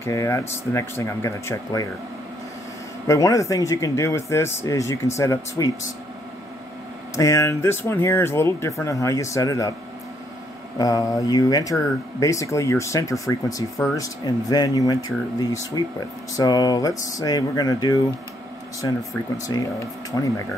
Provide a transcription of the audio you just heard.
Okay, that's the next thing I'm going to check later. But one of the things you can do with this is you can set up sweeps. And this one here is a little different on how you set it up. You enter basically your center frequency first, and then you enter the sweep width. So let's say we're going to do center frequency of 20 megahertz.